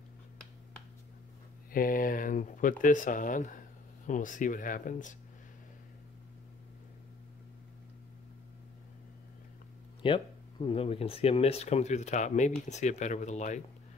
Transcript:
And put this on, and we'll see what happens. Yep, we can see a mist come through the top. Maybe you can see it better with a light.